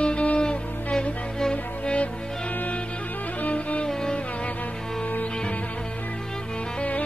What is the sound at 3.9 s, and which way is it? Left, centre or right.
Music, left.